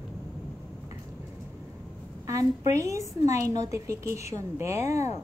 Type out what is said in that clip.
And press my notification bell.